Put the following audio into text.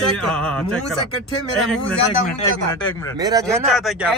मुंह से इकट्ठे मेरा मुंह ज्यादा ऊंचा था। मेरा जो है ना।